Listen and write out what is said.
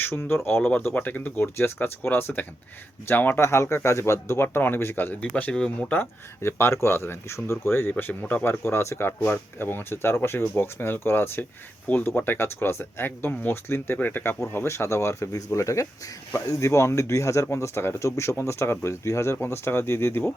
সুন্দর all over dupatta কিন্তু gorgeous কাজ করা আছে। দেখেন জামাটা হালকা কাজ বা দোপাট্টা অনেক বেশি কাজ, দুই পাশে এভাবে মোটা এই যে পার করা আছে, দেখেন কি সুন্দর করে যে পাশে মোটা পার করা আছে কাটওয়ার্ক, এবং হচ্ছে চারপাশে বক্স প্যানেল করা আছে, ফুল দোপাট্টায় কাজ করা আছে। একদম মসলিন টাইপের একটা কাপড় হবে, সাদাবাহার ফেব্রিক্স বলে এটাকে। প্রাইস দিব অনলি 2050 টাকা, এটা 2450 টাকার ড্রেস, 2050 টাকা দিয়ে দিয়ে দিব।